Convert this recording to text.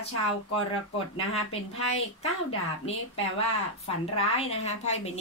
ชาวกรกฎนะคะเป็นไพ่9ดาบนี้แปลว่าฝันร้ายนะคะไพ่ใบ